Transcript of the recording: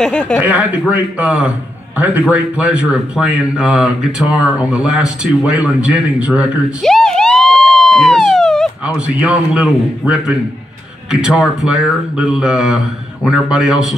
Hey, I had the great pleasure of playing guitar on the last two Waylon Jennings records. Yes, I was a young little ripping guitar player, little when everybody else was